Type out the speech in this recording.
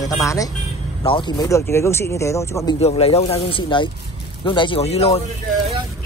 Người ta bán đấy. Đó thì mới được những cái gương xịn như thế thôi, chứ còn bình thường lấy đâu ra gương xịn đấy. Gương đấy chỉ có Hino.